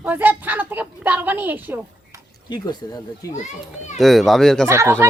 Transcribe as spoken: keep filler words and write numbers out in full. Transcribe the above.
ওই যে থানা থেকে দারোগা নিয়ে এসো। কি করছে দাদা, কি করছে? তো ভাবির কাছে আপনার।